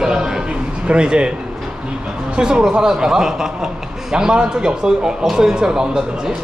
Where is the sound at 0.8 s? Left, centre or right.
Right.